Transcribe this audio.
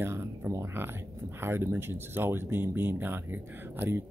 From on high, from higher dimensions, is always being beamed down here. How do you